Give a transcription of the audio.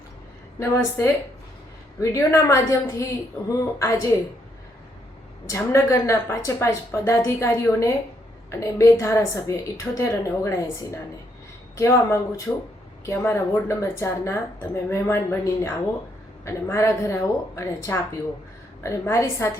નમસ્તે. વિડીયોના માધ્યમથી હું આજે જામનગરના પાંચે પાંચ પદાધિકારીઓને અને બે ધારાસભ્ય 78 અને 79નાને કહેવા માગું છું કે અમારા વોર્ડ નંબર 4ના તમે મહેમાન બનીને આવો અને મારા ઘરે આવો અને ચા પીવો અને મારી સાથે.